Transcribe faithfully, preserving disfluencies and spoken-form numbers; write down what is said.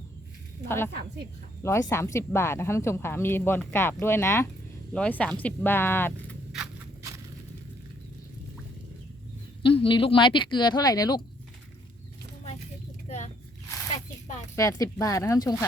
ร้อยสามสิบค่ะ ร้อยสามสิบบาทนะคะท่านผู้ชมค่ะมีบอนกาบด้วยนะร้อยสามสิบบาทอืมมีลูกไม้พริกเกลือเท่าไหร่เนี่ยลูก ลูกไม้พริกเกลือแปดสิบบาท แปดสิบบาทนะคะท่านผู้ชมค่ะ